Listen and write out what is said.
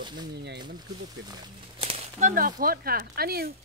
มันใหญ่ๆ มันคือบ่เป็นแบบนี้ ต้นดอกโคตรค่ะ อันนี้